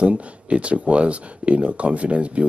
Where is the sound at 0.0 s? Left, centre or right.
Right.